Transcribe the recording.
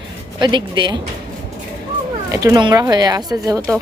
ওই দিক দিয়ে একটু নোংরা হয়ে আছে যেহেতু।